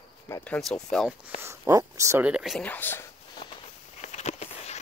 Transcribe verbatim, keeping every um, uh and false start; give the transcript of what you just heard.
My pencil fell. Well, so did everything else.